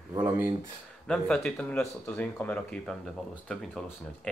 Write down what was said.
Valamint Nem feltétlenül lesz ott az én kameraképem, de több mint valószínű, hogy.